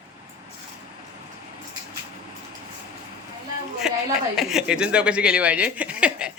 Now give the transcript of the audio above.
यायला पाहिजे. इथून चौकशी केली पाहिजे.